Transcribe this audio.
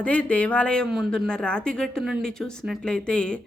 అదే దేవాలయం ముందున్న రాతిగట్టు నుండి చూసినట్లయితే.